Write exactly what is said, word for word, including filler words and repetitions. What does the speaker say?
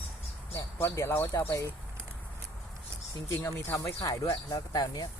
เนี่ยเพราะเดี๋ยวเราก็จะเอาไป จริงๆมีทำไว้ขายด้วย แล้วแต่เนี้ย